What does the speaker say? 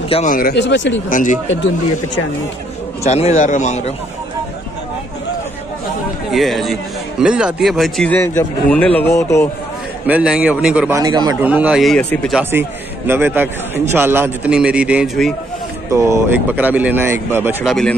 क्या मांग रहे हैं? इस बछड़ी का? हाँ जी। ये दुंदी है 95। 95,000 का मांग रहे हो। ये है जी, मिल जाती है भाई चीज़ें, जब ढूंढने लगो तो मिल जाएंगी। अपनी कुर्बानी का मैं ढूंढूंगा यही 80 85 90 तक इंशाअल्लाह, जितनी मेरी रेंज हुई। तो एक बकरा भी लेना है, एक बछड़ा भी लेना।